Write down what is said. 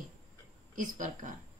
इस प्रकार।